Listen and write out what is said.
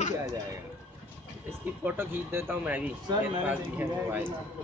क्या जाएगा? इसकी फोटो खींच देता हूँ मैं भी, मेरे पास भी है मोबाइल।